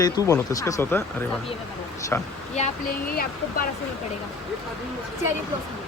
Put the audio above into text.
हे तू बनवतेस का स्वतः? अरे वा. ये मैं बनाती छान. ये आप लेंगे, ये आपको 1200 में पड़ेगा, चेरी ब्लॉसम.